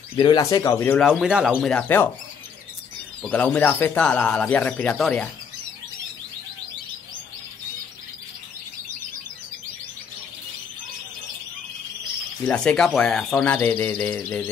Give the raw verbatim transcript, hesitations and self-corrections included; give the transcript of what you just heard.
Viruela seca o viruela húmeda, la húmeda es peor, porque la húmeda afecta a la, a la vía respiratoria. Y la seca, pues a zonas de, de, de, de,